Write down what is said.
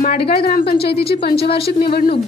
माडग्याळ ग्रामपंचायतीची पंचवार्षिक निवडणूक.